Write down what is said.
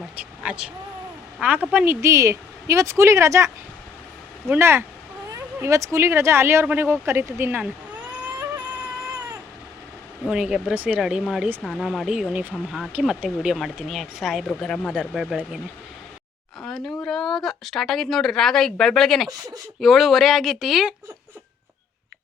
ಮಾಡ್ತೀವಿ ಆಚೆ. ಆಕಪ್ಪ ನಿದ್ದಿ. ಇವತ್ತು ಸ್ಕೂಲಿಗೆ ರಜಾ ಗುಂಡ, ಇವತ್ತು ಸ್ಕೂಲಿಗೆ ರಜಾ. ಅಲ್ಲಿ ಅವ್ರ ಮನೆಗೆ ಹೋಗಿ ಕರಿತಿದ್ದೀನಿ ನಾನು. ಇವನಿಗೆ ಎಬ್ರಿಸಿ ರೆಡಿ ಮಾಡಿ, ಸ್ನಾನ ಮಾಡಿ, ಯೂನಿಫಾರ್ಮ್ ಹಾಕಿ ಮತ್ತೆ ವೀಡಿಯೋ ಮಾಡ್ತೀನಿ. ಯಾಕೆ ಸಾಹೇಬ್ರು ಗರಮ್ ಅದಾರ ಬೆಳಗ್ಗೆನೆ. ಅನುರಾಗ ಸ್ಟಾರ್ಟ್ ಆಗೈತೆ ನೋಡ್ರಿ ರಾಗ ಈಗ ಬೆಳಗ್ಗೆನೆ 7:30 ಆಗೈತಿ.